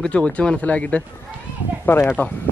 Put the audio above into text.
നമുക്ക് ചോദിച്ച് മനസ്സിലാക്കിയിട്ട് പറയാം കേട്ടോ.